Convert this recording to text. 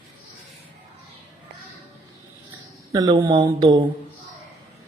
နှလုံးမောင်း3။